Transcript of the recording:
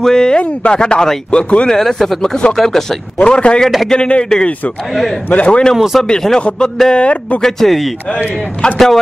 Weyn baa ka dhacday. War Queen Elizabeth ma ka soo qayb gashay? Warwarka iga dhex gelina ay dhegayso. Madaxweyne Muuse Biixine khudbad dheer buu ka jeediyey xataa.